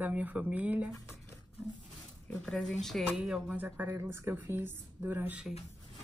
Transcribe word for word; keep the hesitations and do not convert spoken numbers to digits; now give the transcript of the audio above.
Da minha família. Eu presenteei algumas aquarelas que eu fiz durante.